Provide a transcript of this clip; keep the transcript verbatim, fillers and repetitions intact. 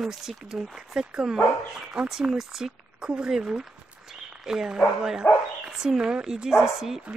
Moustiques, donc faites comme moi, anti-moustique, couvrez-vous. Et euh, voilà. Sinon, ils disent ici.